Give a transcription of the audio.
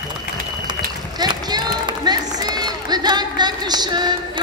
Thank you, merci, bedankt, dankeschön.